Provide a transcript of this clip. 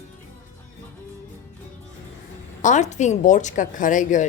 Artvin Borçka Karagöl.